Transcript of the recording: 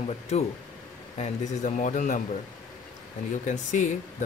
Number 2, and this is the model number, and you can see the